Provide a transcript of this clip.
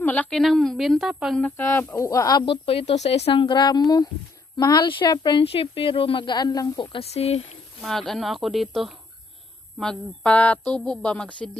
Malaki ng benta pag naka-aabot po ito sa 1 gramo. Mahal siya, friendship, pero magaan lang po kasi. Mag ano ako dito, magpatubo ba, magsidla.